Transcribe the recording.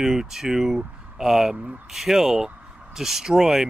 To kill, destroy.